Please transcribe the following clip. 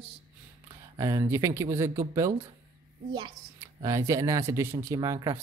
And do you think it was a good build? Yes. Is it a nice addition to your Minecraft